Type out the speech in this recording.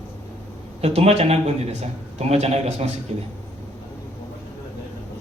Sir, ತುಂಬ ಚೆನ್ನಾಗಿ ಬಂದಿದೆ ಸರ್. ತುಂಬ ಚೆನ್ನಾಗಿ ರೆಸ್ಪಾನ್ಸ್ ಸಿಕ್ಕಿದೆ.